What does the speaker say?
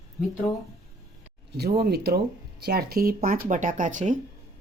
મિત્રો, જુઓ મિત્રો, 4થી 5 બટાકા છે.